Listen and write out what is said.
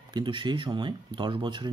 কিন্তু সেই সময় 10 বছরের।